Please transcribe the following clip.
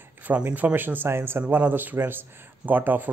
from information science, and one of the students got offer.